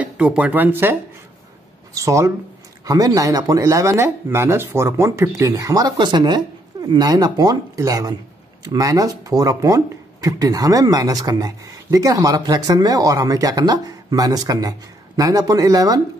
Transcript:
2.1 से सॉल्व। हमें 9/11 है माइनस 4/15 है। हमारा क्वेश्चन है 9/11 माइनस 4/15, हमें माइनस करना है, लेकिन हमारा फ्रैक्शन में और हमें क्या करना, माइनस करना है। 9/11।